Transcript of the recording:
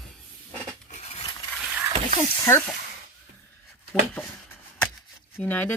This one's purple. Purple. United.